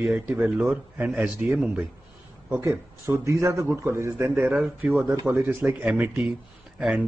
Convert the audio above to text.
VIT Vellore and SDA Mumbai. Okay, so these are the good colleges. Then there are few other colleges like MET and